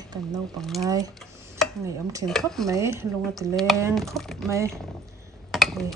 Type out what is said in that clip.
Kan naupang lai a ngaihawm thin khawp mai, lung a ti leng khawp mai hei.